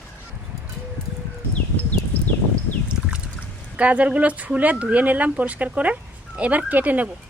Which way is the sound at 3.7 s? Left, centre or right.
Right.